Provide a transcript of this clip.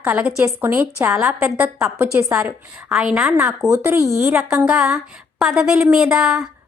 కలగ చేసుకుని చాలా పెద్ద తప్పు చేశారు. అయినా నా కూతురు ఈ రకంగా పదవిల మీద